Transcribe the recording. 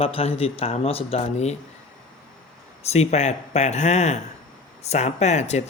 รับท่านที่ติดตามเนาะสัปดาห์นี้ 48 85 38 7